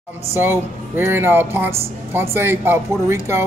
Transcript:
So we're in Ponce, Puerto Rico.